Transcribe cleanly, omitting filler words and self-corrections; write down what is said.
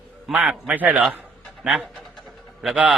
มากไม่ใช่เหรอ นะ แล้วก็